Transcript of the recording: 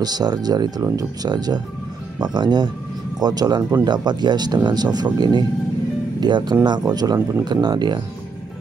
Besar jari telunjuk saja. Makanya kocolan pun dapat guys dengan soft rock ini. Dia kena, kocolan pun kena dia.